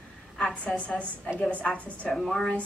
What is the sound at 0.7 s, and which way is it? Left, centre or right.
A woman's voice, centre.